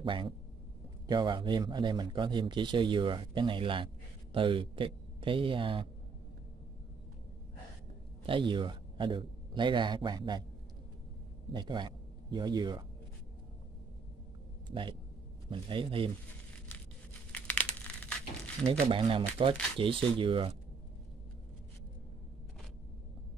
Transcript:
Bạn cho vào thêm, ở đây mình có thêm chỉ xơ dừa, cái này là từ cái trái dừa đã được lấy ra các bạn. Đây, đây các bạn, vỏ dừa đây mình lấy thêm. Nếu các bạn nào mà có chỉ xơ dừa.